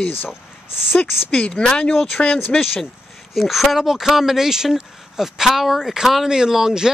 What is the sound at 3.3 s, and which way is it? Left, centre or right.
Speech, centre.